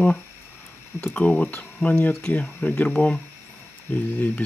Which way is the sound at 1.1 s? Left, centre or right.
Left.